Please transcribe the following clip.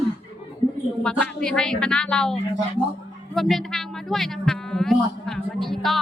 ลุงมากๆที่ให้คณะเรา ร่วมเดินทางมาด้วยนะคะ วันนี้ก็